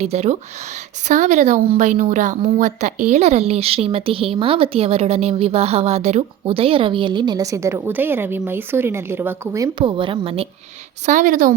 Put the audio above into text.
1937ರಲ್ಲಿ ಶ್ರೀಮತಿ ಹೇಮಾವತಿಯವರೊಡನೆ ವಿವಾಹವಾದರು. ಉದಯರವಿಯಲ್ಲಿ ನೆಲೆಸಿದರು. ಉದಯರವಿ ಮೈಸೂರಿನಲ್ಲಿರುವ ಕುವೆಂಪು ಅವರ ಮನೆ.